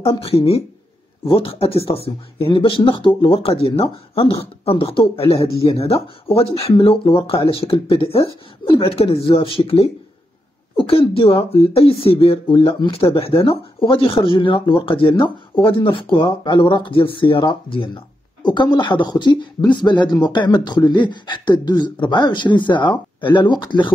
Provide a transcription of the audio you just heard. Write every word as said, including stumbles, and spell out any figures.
Imprimer votre attestation، يعني باش ناخذوا الورقة ديالنا نضغطوا على هذا ال lien هذا وغادي نحملوا الورقة على شكل PDF. من بعد كنهزوها في شي clé وكنديوها لأي سيبير ولا مكتبه حدانا، وغادي يخرجوا لنا الورقة ديالنا وغادي نرفقوها على الوراق ديال السيارة ديالنا. وكملاحظه خوتي، بالنسبة لهذا الموقع ما تدخلوا ليه حتى دوز أربعة وعشرين ساعة على الوقت اللي.